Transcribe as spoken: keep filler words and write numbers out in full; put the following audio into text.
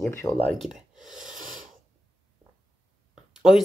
yapıyorlar gibi. O yüzden.